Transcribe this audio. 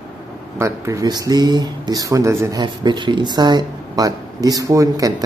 But previously, this phone doesn't have battery inside, but this phone can